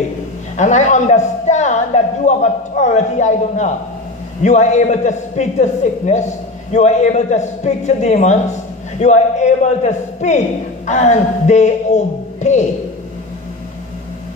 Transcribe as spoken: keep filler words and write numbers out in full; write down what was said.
And I understand that you have authority I don't have. You are able to speak to sickness. You are able to speak to demons. You are able to speak and they obey.